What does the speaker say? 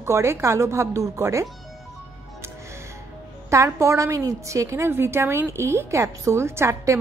করে, কালো ভাব দূর করে। তারপর আমি নিচ্ছি এখানে vitamin E capsule 4টে।